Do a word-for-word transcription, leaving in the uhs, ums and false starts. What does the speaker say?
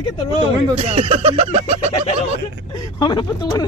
Get the road. Put the window down. I'm gonna put the window.